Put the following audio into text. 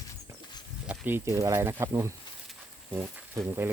ลักกี้เจออะไรนะครับนู่น หูถึงไปเลย